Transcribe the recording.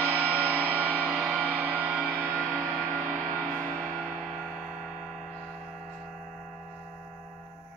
(no speech)